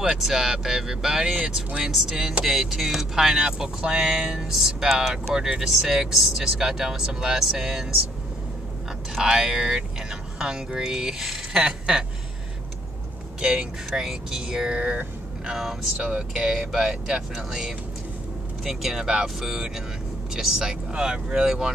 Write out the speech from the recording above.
What's up, everybody? It's Winston, day 2, pineapple cleanse, about 5:45. Just got done with some lessons. I'm tired and I'm hungry. Getting crankier. No, I'm still okay, but definitely thinking about food and just like, oh, I really want